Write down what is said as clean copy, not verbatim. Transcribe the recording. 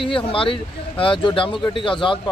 ही हमारी जो डेमोक्रेटिक आज़ाद।